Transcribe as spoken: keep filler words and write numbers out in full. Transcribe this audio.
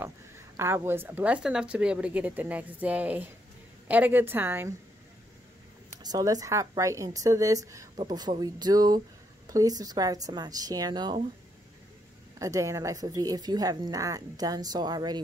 I was blessed enough to be able to get it the next day at a good time. So let's hop right into this. But before we do, please subscribe to my channel, A Day in the Life of V, if you have not done so already.